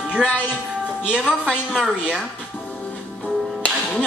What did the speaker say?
Drive, you ever find Maria? I think.